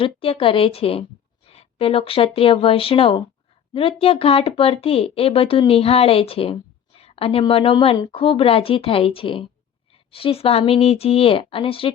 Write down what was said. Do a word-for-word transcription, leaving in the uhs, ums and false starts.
નૃત્ય કરે છે. પેલો ક્ષત્રિય વૈષ્ણવ નૃત્ય ઘાટ પરથી એ બધું નિહાળે છે અને મનોમન ખૂબ રાજી થાય છે. શ્રી સ્વામિનીજીએ અને શ્રી.